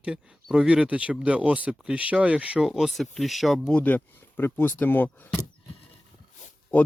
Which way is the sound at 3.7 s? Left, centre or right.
Left.